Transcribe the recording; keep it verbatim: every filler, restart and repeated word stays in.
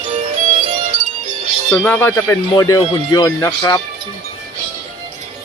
ส่วนมากก็จะเป็นโมเดลหุ่นยนต์นะครับ